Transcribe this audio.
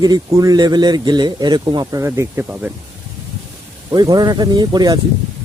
কোন লেভেলের গেলে এরকম আপনারা দেখতে পাবেন। ওই ঘটনাটা নিয়েই পড়ে আছি।